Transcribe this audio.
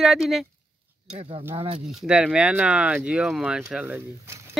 راضی نیں؟ ایہہ درمیانہ جی۔ درمیانہ جی، او ماشاءاللہ جی۔